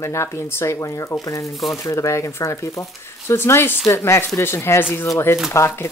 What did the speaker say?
And not be in sight when you're opening and going through the bag in front of people. So it's nice that Maxpedition has these little hidden pockets.